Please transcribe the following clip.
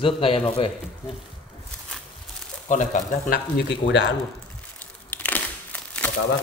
Rước ngay em nó về. Con này cảm giác nặng như cái cối đá luôn. Báo cáo bác.